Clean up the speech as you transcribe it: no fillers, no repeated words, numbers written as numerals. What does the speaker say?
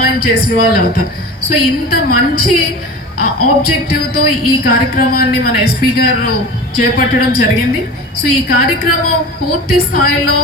చేసిన వాళ్ళు అవుతారు. సో ఇంత మంచి ఆబ్జెక్టివ్తో ఈ కార్యక్రమాన్ని మన ఎస్పీ గారు చేపట్టడం జరిగింది. సో ఈ కార్యక్రమం పూర్తి స్థాయిలో.